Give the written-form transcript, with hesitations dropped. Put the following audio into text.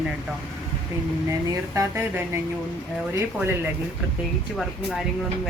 കേട്ടോ. പിന്നെ നീർത്താത്ത ഇത് തന്നെ, ഇനി ഒരേപോലെ അല്ല, ഇതിൽ പ്രത്യേകിച്ച് വർക്കും കാര്യങ്ങളൊന്നും.